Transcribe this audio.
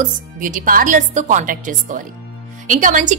Beauty parlours తో contact చేసుకోవాలి. ఇంకా మంచి.